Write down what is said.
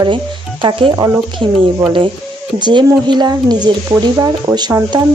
তাকে অলক্ষ্মী মেয়ে বলে। যে মহিলা নিজের পরিবার ও সন্তান।